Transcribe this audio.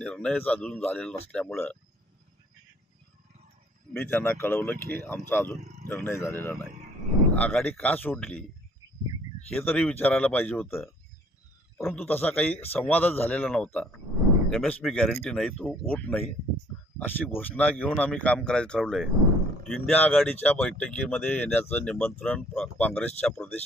निर्णयच अजून झालेला नसल्यामुळं मी त्यांना कळवलं की आमचा अजून निर्णय झालेला नाही. आघाडी का सोडली हे तरी विचारायला पाहिजे होतं, परंतु तसा काही संवादच झालेला नव्हता. MSP guarantee नाही तो वोट नाही अशी घोषणा घेऊन आम्ही काम करायचं ठरवलं आहे. इंडिया आघाडीच्या बैठकीमध्ये येण्याचं निमंत्रण काँग्रेसच्या प्रदेश.